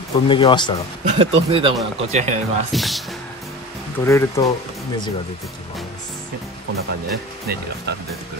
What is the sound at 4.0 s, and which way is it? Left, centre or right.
Speech, centre.